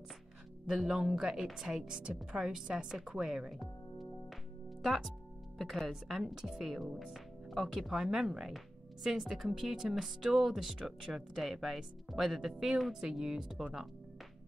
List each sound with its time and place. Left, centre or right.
0.7 s a woman's voice: centre
4.8 s speech: centre